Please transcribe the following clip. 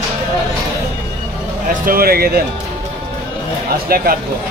স্টপে রেখে দেন, আসলে কাটবো।